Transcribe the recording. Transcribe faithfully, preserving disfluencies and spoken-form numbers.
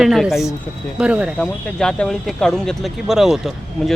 काही होऊ शकते. बरोबर आहे. त्यामुळे ते ज्या त्यावेळी ते काढून घेतलं की बरं होतं म्हणजे.